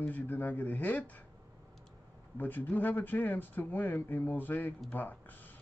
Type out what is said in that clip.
Means you did not get a hit, but you do have a chance to win a mosaic box.